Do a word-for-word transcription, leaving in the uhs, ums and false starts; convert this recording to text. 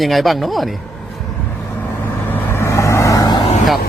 ยังไงบ้างเนาะนี่ ครับ